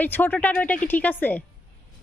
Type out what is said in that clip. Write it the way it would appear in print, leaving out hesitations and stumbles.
ওই ছোটটার ওইটা কি ঠিক আছে?